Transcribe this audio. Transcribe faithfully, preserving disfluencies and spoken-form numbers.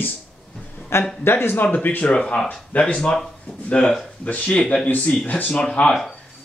And that is not the picture of heart. That is not the, the shape that you see. That's not heart.